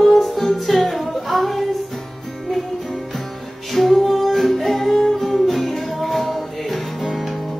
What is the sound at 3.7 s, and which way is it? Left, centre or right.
Music, centre.